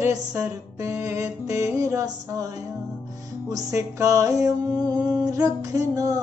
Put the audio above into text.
Sir पे तेरा साया, उसे कायम रखना।